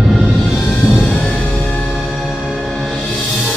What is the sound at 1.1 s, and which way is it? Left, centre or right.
Music, left.